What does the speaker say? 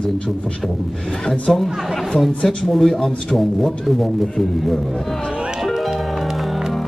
Sind schon verstorben. Ein Song von Satchmo Louis Armstrong, What a Wonderful World.